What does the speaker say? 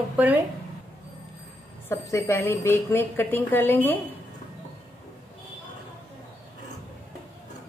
ऊपर में। सबसे पहले back neck cutting कर लेंगे।